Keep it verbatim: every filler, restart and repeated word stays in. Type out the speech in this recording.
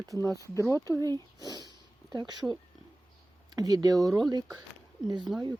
У нас дротовий, так що відеоролик не знаю.